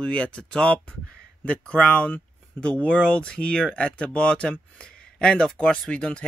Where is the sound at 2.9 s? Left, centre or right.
Left.